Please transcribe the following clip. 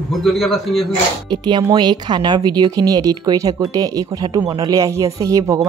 Vote জলকীয়া এটা ছিঙি আছোন। এতিয়া মই এই খানাৰ ভিডিঅ'খিনি এডিট কৰি থাকোঁতে এই কথাটো মনলৈ আহি আছে, সেই ভগৱান।